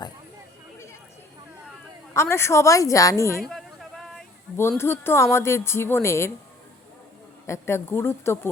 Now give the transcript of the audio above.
আমরা সবাই জানি বন্ধুত্ব আমাদের জীবনের একটা গুরুত্বপূর্ণ।